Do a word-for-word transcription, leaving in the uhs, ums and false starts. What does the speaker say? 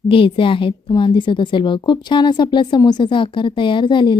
घ्यायचे आहेत. तुम्हाला दिसत असेल बघा, खूप छान असा आपला समोसाचा आकार तयार झालेला.